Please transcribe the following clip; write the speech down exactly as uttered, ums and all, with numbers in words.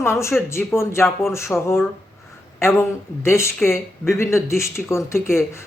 মানুষের জীবন যাপন, শহর এবং দেশকে বিভিন্ন দৃষ্টিকোণ থেকে।